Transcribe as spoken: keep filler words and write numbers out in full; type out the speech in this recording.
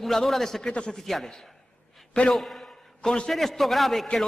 Reguladora de secretos oficiales. Pero, con ser esto grave que lo